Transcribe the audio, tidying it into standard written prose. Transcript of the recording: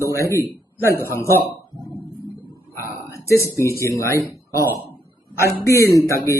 落来去，咱就幸福。啊，这是病情来哦。啊，恁家己。